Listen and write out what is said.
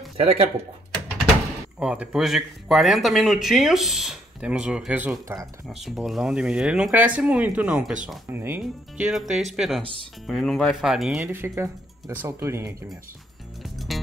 Até daqui a pouco. Ó, depois de 40 minutinhos, temos o resultado. Nosso bolão de milho, ele não cresce muito não, pessoal. Nem queira ter esperança. Quando ele não vai farinha, ele fica dessa alturinha aqui mesmo.